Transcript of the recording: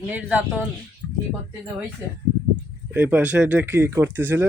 নির্যাতন কি করতে যে হয়েছে। এই পাশে এটা কি করতেছিলেন?